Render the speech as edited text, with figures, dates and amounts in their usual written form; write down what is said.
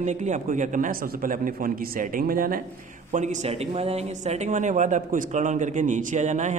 के लिए आपको क्या करना है, सबसे पहले अपने फ़ोन की सेटिंग में जाना है। फ़ोन की सेटिंग में आ जाएंगे। सेटिंग में आने के बाद आपको स्क्रॉल डाउन करके नीचे आ जाना है।